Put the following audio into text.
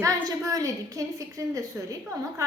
Bence böyle değil. Kendi fikrini de söyleyip ama.